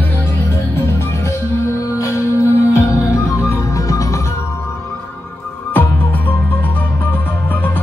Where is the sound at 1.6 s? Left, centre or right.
Left.